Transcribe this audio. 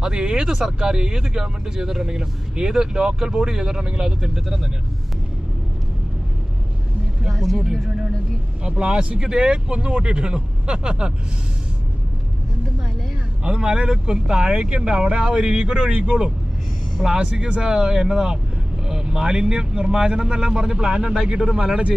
അത് ഏത് സർക്കാർ, ഏത് ഗവൺമെന്റ് ചെയ്തിട്ടുണ്ടെങ്കിലും, ഏത് ലോക്കൽ ബോഡി ചെയ്തിട്ടുണ്ടെങ്കിലും അത് തെണ്ടിത്തരം തന്നെയാണ്. ആ പ്ലാസ്റ്റിക് ഇതേ കുന്നു കൂട്ടിയിട്ടാണോ? അത് മലയിൽ താഴേക്കുണ്ട്, അവിടെ ആ ഒരു കൂടെ ഒഴുകിക്കോളും. പ്ലാസ്റ്റിക് എന്നതാ മാലിന്യം നിർമ്മാർജ്ജനം എന്നെല്ലാം പറഞ്ഞ് പ്ലാൻ ഉണ്ടാക്കിയിട്ട് ഒരു മലയുടെ.